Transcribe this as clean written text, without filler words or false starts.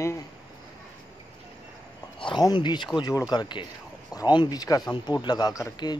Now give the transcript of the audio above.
रोम बीज को जोड़ करके, रोम बीज का संपुट लगा करके।